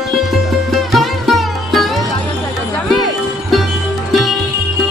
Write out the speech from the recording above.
যাবে।